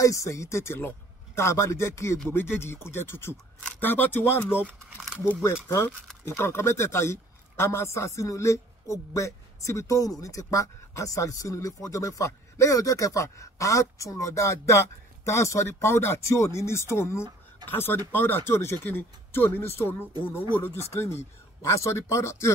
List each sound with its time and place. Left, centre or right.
0.0 s speech: left